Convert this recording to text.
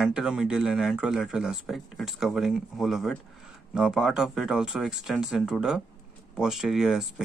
Anteromedial and anterolateral aspect, it's covering whole of it. Now part of it also extends into the posterior aspect.